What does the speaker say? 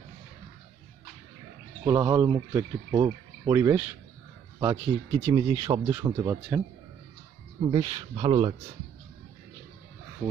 কোলাহল মুক্ত একটি পরিবেশ, পাখির কিচিমিচি শব্দ শুনতে পাচ্ছেন, বেশ ভালো লাগছে।